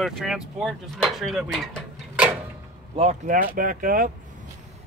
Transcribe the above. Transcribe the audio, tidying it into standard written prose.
To transport, just make sure that we lock that back up.